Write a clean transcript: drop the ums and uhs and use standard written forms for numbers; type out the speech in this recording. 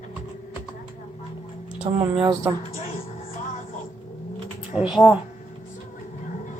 Tamam, yazdım. Oha.